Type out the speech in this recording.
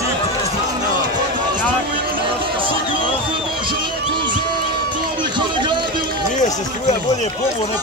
Nije se struja bolje pobo ne.